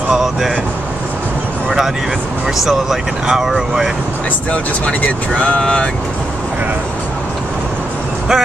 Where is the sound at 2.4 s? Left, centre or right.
Centre.